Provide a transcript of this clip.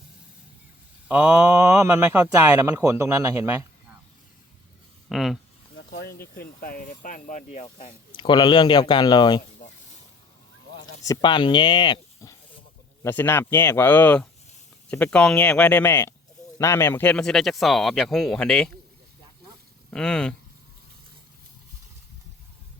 อ๋อ มันไม่เข้าใจนะ มันขนตรงนั้นน่ะ เห็นไหม แล้วเขายังจะขึ้นไปในปั้นบ่อนเดียวกัน คนละเรื่องเดียวกันเลย สิปั่นแยก แล้วสินับแยกว่า เออ สิไปกองแยกไว้ได้แม่ หน้าแม่บักเทศมันสิได้จักสอบ อยากฮู้หั่นเด้